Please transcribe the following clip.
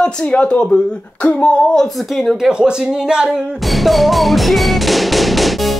血が飛ぶ雲を突き抜け星になる時。